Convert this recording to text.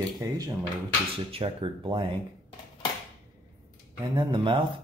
Occasionally, which is a checkered blank. And then the mouth.